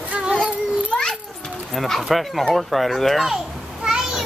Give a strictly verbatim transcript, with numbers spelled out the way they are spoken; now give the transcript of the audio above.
And a professional horse rider there.